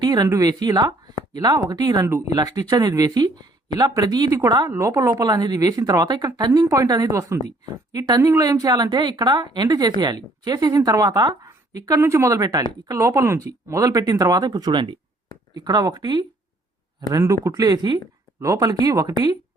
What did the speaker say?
2 వేసి ఇలా ఇలా 1 2 ఇలా స్టిచ్ అనేది వేసి ఇలా ప్రతిదీ కూడా లోపల లోపల అనేది వేసిన తర్వాత ఇక్కడ టర్నింగ్ పాయింట్ అనేది వస్తుంది. ఈ టర్నింగ్లో ఏం చేయాలంటే ఇక్కడ ఎండ్ చేసేయాలి. చేసేసిన తర్వాత ఇక్కడ నుంచి మొదలు పెట్టాలి. ఇక్కడ లోపల నుంచి మొదలు పెట్టిన తర్వాత ఇప్పుడు చూడండి, ఇక్కడ 1 2 కుట్లు వేసి లోపలికి 1.